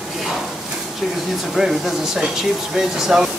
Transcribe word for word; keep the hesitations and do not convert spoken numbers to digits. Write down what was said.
Chickens need some gravy. It doesn't say chips, veggie salad.